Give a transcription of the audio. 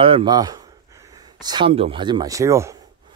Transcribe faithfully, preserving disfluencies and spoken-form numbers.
마, 삼 좀 하지 마세요.